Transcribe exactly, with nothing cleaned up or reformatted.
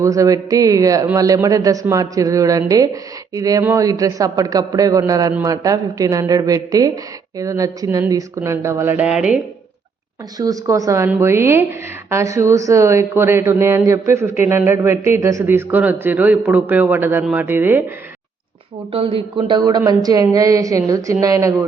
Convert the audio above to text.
కూర్చోబెట్టి ఇక మళ్ళీ ఎమ్మటే డ్రెస్ మార్చిర్రు చూడండి. ఇదేమో ఈ డ్రెస్ అప్పటికప్పుడే కొన్నారనమాట, ఫిఫ్టీన్ హండ్రెడ్ పెట్టి. ఏదో నచ్చిందని తీసుకున్నంట వాళ్ళ డాడీ. షూస్ కోసం అని పోయి ఆ షూస్ ఎక్కువ రేటు ఉన్నాయని చెప్పి ఫిఫ్టీన్ హండ్రెడ్ పెట్టి ఈ డ్రెస్ తీసుకొని వచ్చిర్రు. ఇప్పుడు ఉపయోగపడ్డది అనమాట ఇది. ఫోటోలు దిక్కుంటా కూడా మంచిగా ఎంజాయ్ చేసిండు చిన్న ఆయన కూడా.